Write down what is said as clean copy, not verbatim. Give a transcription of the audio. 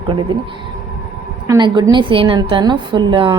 ಅಂದ್ಕೊಂಡಿದ್ದೀನಿ. ನನ್ನ goodness ಏನಂತಾನು full.